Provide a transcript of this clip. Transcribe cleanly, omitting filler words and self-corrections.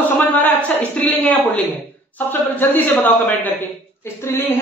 समझ में आ रहा है? अच्छा, स्त्रीलिंग है या पुल्लिंग है? सबसे पहले जल्दी से बताओ कमेंट करके, स्त्रीलिंग।